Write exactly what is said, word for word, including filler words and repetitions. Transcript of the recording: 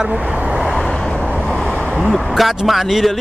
Um bocado de manilha ali.